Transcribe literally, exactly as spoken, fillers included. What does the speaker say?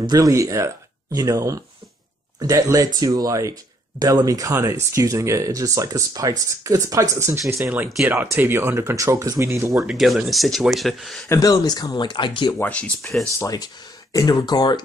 Really, uh, you know, that led to like Bellamy kind of excusing it. It's just like, cause Pike's, cause Pike's essentially saying like, get Octavia under control because we need to work together in this situation. And Bellamy's kind of like, I get why she's pissed. Like, in the regard,